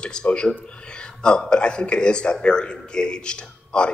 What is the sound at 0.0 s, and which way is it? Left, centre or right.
A man's voice, centre.